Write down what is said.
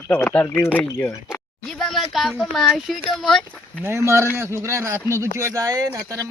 તો વધારે પીવું રહી ગયો. જીબા, મારા કાકો મારશું તો મોય. નહીં મારે ને છોકરા, રાતનો તો ચો જાય ને અત્યારે.